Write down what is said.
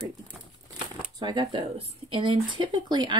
Pretty. So I got those. And then typically